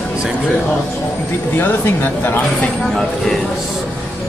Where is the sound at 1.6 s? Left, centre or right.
Left.